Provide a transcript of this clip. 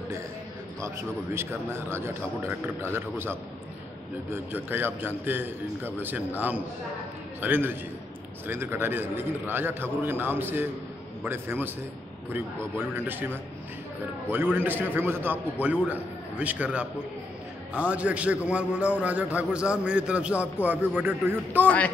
है तो आप सभी को विश करना है। राजा ठाकुर, डायरेक्टर राजा ठाकुर साहब, जो कई आप जानते हैं, इनका वैसे नाम सरेंद्र जी, सरेंद्र कटारिया, लेकिन राजा ठाकुर के नाम से बड़े फेमस है पूरी बॉलीवुड इंडस्ट्री में। अगर बॉलीवुड इंडस्ट्री में फेमस है तो आपको बॉलीवुड विश कर रहा है आपको। हाँ जी, अक्षय कुमार बोल रहा हूँ। राजा ठाकुर साहब, मेरी तरफ से आपको happy birthday to you.